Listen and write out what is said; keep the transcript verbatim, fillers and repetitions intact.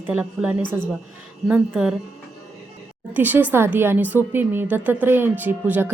त्याला फुलाने सजवा. नंतर अतिशय साधी आणि सोपी मी दत्तात्रेयांची पूजा.